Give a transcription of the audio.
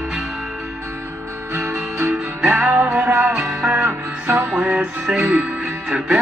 Now that I've found somewhere safe to bury.